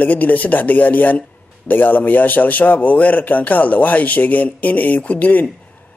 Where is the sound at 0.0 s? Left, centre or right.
Left.